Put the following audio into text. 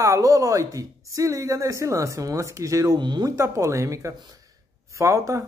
Alô, Loite! Se liga nesse lance, um lance que gerou muita polêmica. Falta.